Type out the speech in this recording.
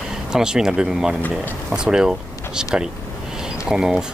楽しみな部分もあるんで、それをしっかりこのオフ。